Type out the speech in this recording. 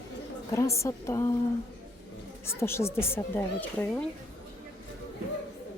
Красота! 169 гривень.